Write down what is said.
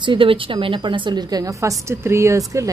So இதை வச்சு நம்ம என்ன பண்ண சொல்லியிருக்காங்க? ஃபஸ்ட்டு 3 இயர்ஸ்க்கு.